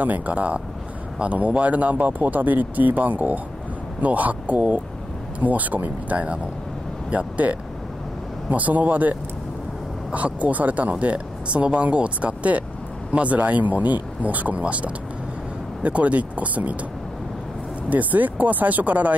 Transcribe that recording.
画面から、 Mobile Number Portability 番号の発行申し込みみたいなのをやって、まあ、その場で発行されたので、その番号を使って、まず LINE モに申し込みましたと。で、これで1個済みと。で、末っ子は最初から